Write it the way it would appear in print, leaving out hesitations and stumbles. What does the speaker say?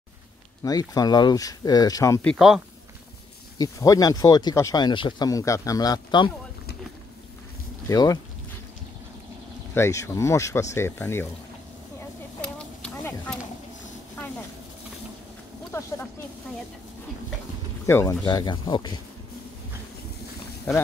Na itt van Lalus Sampika. Itt hogy ment Foltika? Sajnos ezt a munkát nem láttam. Jól. Jól? Le is van mosva szépen, jó. Milyen szép feje van. Állj meg, állj meg, állj meg. Mutassad a szép fejed. Jó van, drágám, oké.